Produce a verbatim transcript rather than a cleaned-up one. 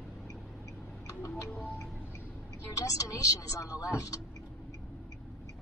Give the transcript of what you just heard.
Your destination is on the left.